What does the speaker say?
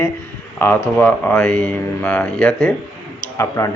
অথবা ইয়াতে আপনার।